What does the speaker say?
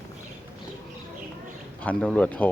พันตำรวจโท